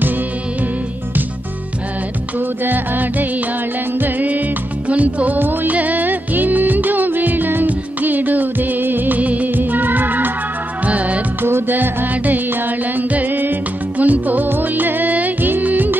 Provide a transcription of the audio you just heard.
அற்புத அடையாளங்கள் முன் போல இன்றும் விளங்கிடுதே. அற்புத அடையாளங்கள் முன் போல இன்று.